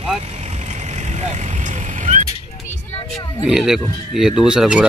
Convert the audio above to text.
ये देखो ये दूसरा घोड़ा।